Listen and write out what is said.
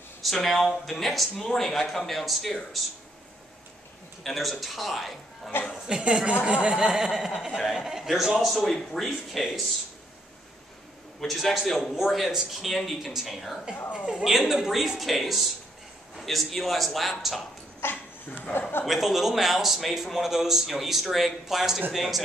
So now, the next morning I come downstairs, and there's a tie on the elephant. Okay. There's also a briefcase, which is actually a Warheads candy container. In the briefcase is Eli's laptop with a little mouse made from one of those, Easter egg plastic things.